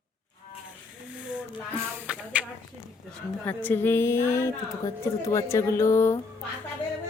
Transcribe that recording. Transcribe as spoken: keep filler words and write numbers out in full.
সুন্দর খাচ্ছে রে, তুতু খাচ্ছে, তুতু বাচ্চাগুলো।